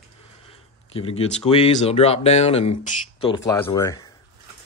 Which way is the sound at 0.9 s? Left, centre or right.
Centre.